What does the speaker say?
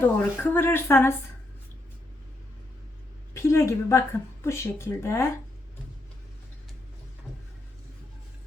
Doğru kıvırırsanız pile gibi bakın bu şekilde.